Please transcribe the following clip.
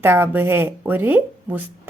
കിതാബ് ഹെ, ഒരു.